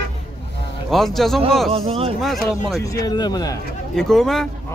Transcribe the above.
G'oz necha so'm g'oz? Siznikimi? Assalomu alaykum. 250 mana. Ikkovmi?